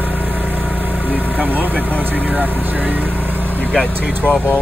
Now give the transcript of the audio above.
You can come a little bit closer here, I can show you. You've got two 12-volt.